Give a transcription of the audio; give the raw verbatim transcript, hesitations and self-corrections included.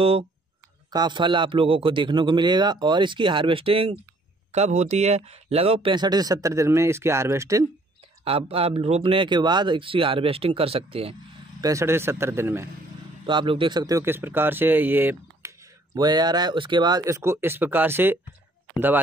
का फल आप लोगों को देखने को मिलेगा। और इसकी हार्वेस्टिंग कब होती है, लगभग पैंसठ से सत्तर दिन में इसकी हार्वेस्टिंग आप आप रोपने के बाद इसकी हार्वेस्टिंग कर सकते हैं पैंसठ से सत्तर दिन में। तो आप लोग देख सकते हो किस प्रकार से ये बोया जा रहा है। उसके बाद इसको इस प्रकार से दबा।